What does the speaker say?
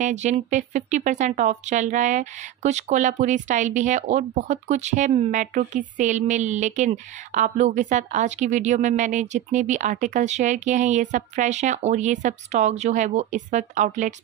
हैं जिन पे 50% ऑफ चल रहा है। कुछ कोल्हापुरी स्टाइल भी है और बहुत कुछ है मेट्रो की सेल में। लेकिन आप लोगों के साथ आज की वीडियो में मैंने जितने भी आर्टिकल शेयर किए हैं ये सब फ्रेश हैं और ये सब स्टॉक जो है वो इस वक्त आउटलेट्स।